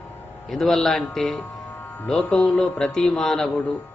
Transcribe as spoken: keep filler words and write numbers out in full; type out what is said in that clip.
ఎందువల్ల అంటే లోకంలో ప్రతి మానవుడు.